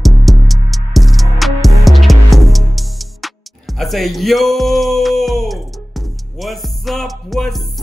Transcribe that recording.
I say, yo, what's up, what's